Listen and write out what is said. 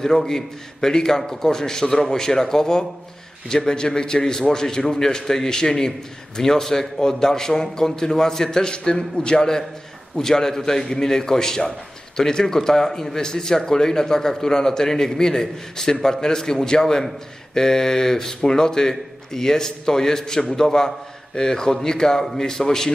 Drogi Pelikan, Kokorzyn, Szczodrowo, Sierakowo, gdzie będziemy chcieli złożyć również tej jesieni wniosek o dalszą kontynuację, też w tym udziale tutaj gminy Kościan. To nie tylko ta inwestycja, kolejna taka, która na terenie gminy z tym partnerskim udziałem wspólnoty jest, to jest przebudowa chodnika w miejscowości.